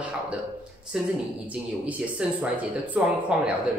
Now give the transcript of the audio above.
好的，甚至你已经有一些肾衰竭的状况了的人。